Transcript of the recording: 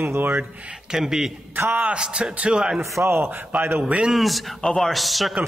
Lord, can be tossed to and fro by the winds of our circumstances.